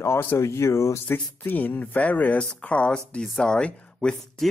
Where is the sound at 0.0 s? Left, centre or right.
Left.